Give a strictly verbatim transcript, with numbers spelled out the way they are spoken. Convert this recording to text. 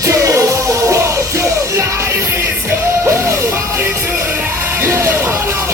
One, two. Life is good. Party tonight.